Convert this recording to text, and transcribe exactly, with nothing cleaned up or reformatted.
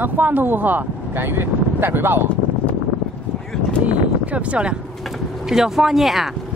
黄头哈。干鱼，淡水霸王。哎，这漂亮，这叫房年。